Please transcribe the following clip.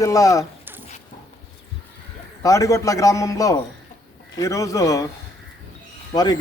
జిల్లా తాడిగొట్ల గ్రామంలో ఈరోజు మరి